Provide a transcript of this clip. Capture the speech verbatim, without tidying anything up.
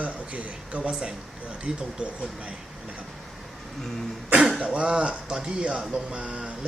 โอเค ก็วัดแสงเอ่อที่ตรงตัวคนไปนะครับ อืม แต่ว่าตอนที่เอ่อลงมา